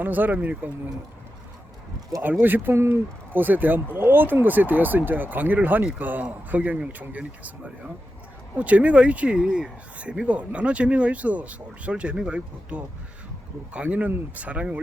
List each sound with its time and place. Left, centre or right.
0.0 s speech: right
2.2 s speech: right